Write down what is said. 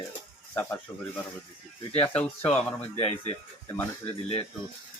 চা 500 পরিবার দিছি। তো এটা একটা উৎসাহ আমার মধ্যে আইছে যে মানুষের দিলে একটু।